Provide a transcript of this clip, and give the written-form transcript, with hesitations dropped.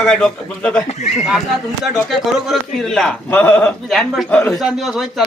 काय डोकं तुमचं काय? काका, तुमचा डोक्या खरोखरच फिरला. तुम्ही ध्यान बसतो दिवसांदिवस होत.